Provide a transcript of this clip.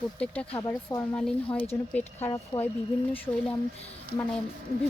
প্রত্যেকটা খাবারে ফরমালিন হয়, এই জন্য পেট খারাপ হয়, বিভিন্ন শরীরে মানে।